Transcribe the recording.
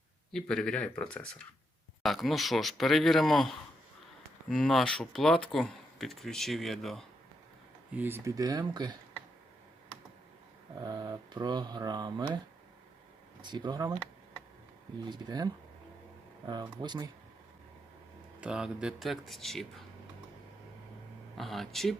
І перевіряю процесор. Так, ну що ж, перевіримо нашу платку. Підключив я до USB-DM програми. Ці програми. USBDM. Восьмий. Так, Detect Chip. Ага, чіп.